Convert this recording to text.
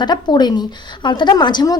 আলতাটা পরে নিই। আলতাটা মাঝে মধ্যে।